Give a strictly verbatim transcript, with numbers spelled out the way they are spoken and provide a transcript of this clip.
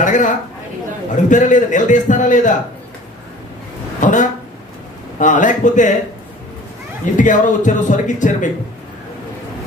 అడగరా? అడుగుతారా లేదా? నిలదీస్తారా లేదా? అవునా? లేకపోతే ఇంటికి ఎవరో వచ్చారో సరుకు ఇచ్చారు మీకు.